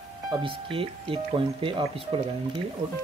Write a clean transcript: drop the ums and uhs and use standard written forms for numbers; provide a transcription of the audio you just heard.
अब इसके एक पॉइंट पे आप इसको लगाएंगे और।